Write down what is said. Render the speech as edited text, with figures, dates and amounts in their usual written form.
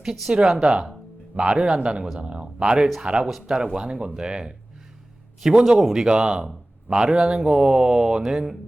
스피치를 한다, 말을 한다는 거잖아요. 말을 잘하고 싶다라고 하는 건데, 기본적으로 우리가 말을 하는 거는